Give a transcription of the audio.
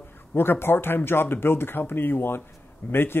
Work a part-time job to build the company you want. Make it.